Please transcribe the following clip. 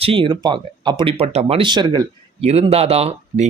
இருப்பாங்க. அப்படிப்பட்ட மனுஷர்கள் இருந்தாதான் நீங்க.